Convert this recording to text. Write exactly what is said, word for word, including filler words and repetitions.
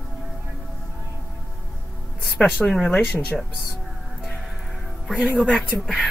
Especially in relationships. We're gonna go back to...